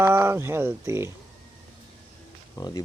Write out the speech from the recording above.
Healthy. O, di